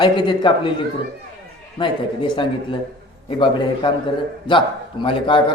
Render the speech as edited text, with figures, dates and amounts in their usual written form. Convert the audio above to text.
ऐकत आहेत का आपले लेकरं? नाही ऐकत. हे सांगितलं, हे बाबड्या हे काम कर जा, तुम्हाला काय.